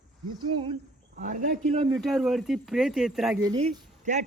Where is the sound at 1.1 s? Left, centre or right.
Right.